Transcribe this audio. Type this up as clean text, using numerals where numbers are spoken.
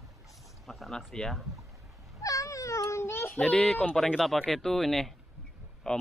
Masak nasi ya. Jadi kompor yang kita pakai itu ini.